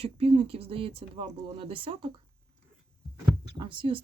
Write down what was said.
Півників, здається, два було на десяток, а всі